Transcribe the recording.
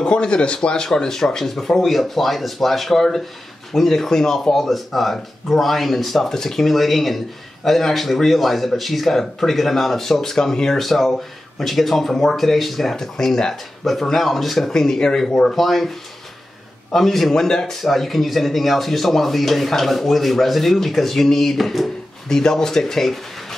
According to the SplashGard instructions, before we apply the SplashGard, we need to clean off all the grime and stuff that's accumulating, and I didn't actually realize it, but she's got a pretty good amount of soap scum here, so when she gets home from work today, she's gonna have to clean that. But for now, I'm just gonna clean the area we're applying. I'm using Windex. You can use anything else. You just don't wanna leave any kind of an oily residue because you need the double stick tape.